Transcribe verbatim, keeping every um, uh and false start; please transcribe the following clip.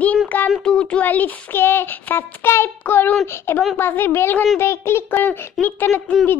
ডিম come to চুয়াল্লিশকে subscribe করুন এবং পাশের বেল ঘন্টায় ক্লিক করুন নিত্য নতুন।